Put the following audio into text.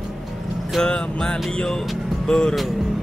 Ke Malioboro.